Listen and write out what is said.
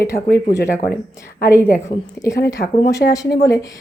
ঠাকুরের পুজোটা করে। আর এই দেখো, এখানে ঠাকুরমশাই আসেনি বলে।